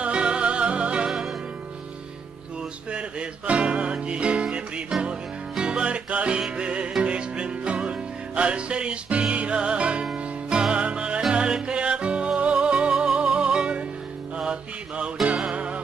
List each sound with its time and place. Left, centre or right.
0.0 s music: centre
2.9 s music: centre
14.3 s mantra: centre
15.4 s music: right